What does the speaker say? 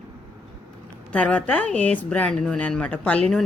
తర్వాత ఏస్ బ్రాండ్ నూనె అనమాట, పల్లి నూనె.